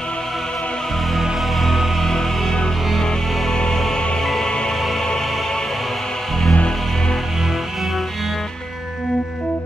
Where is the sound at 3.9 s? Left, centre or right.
Left.